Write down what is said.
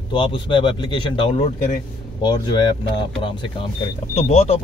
तो आप उसमें अब एप्लीकेशन डाउनलोड करें और जो है अपना आराम से काम करें। अब तो बहुत।